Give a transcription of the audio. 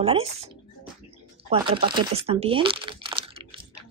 Cuatro paquetes también.